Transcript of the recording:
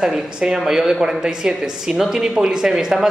Glicemia mayor de 47. Si no tiene hipoglicemia, está más